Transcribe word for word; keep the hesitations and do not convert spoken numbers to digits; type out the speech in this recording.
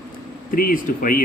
Three is to five.